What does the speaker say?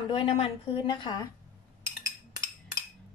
ด้วยน้ำมันพืชนะคะ